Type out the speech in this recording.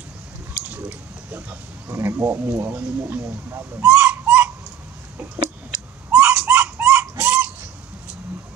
Này, bộ mùa, bộ mùa.